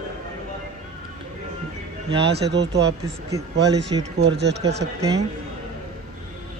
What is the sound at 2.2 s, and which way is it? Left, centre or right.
Speech, right.